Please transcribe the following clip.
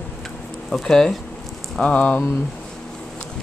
Okay.